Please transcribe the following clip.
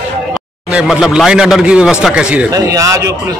मतलब line order की व्यवस्था कैसी रहती है? यहाँ जो पुलिस।